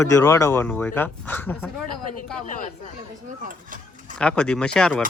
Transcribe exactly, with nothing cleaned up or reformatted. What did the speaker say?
દી રોડવાનું હોય કા? પછી રોડવાનું કામ હોય એટલે પછી નથી આવતું. આખો દી માં ચાર વાર.